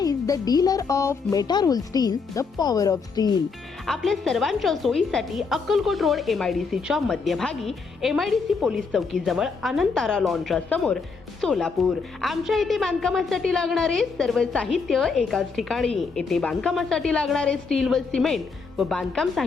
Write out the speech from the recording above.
Is the dealer of Metaroll Steel, the power of steel. आपल्या सर्वांच्या सोयीसाठी Akkalkot road एमआयडीसीच्या मध्यभागी, एमआयडीसी पोलीस चौकीजवळ, अनंतारा लॉनच्या समोर, सोलापूर. आमच्या इथे बांधकामासाठी लागणारे सर्व साहित्य एकाच ठिकाणी. येथे बांधकामासाठी लागणारे स्टील व सिमेंट व बांधकाम साहित्य.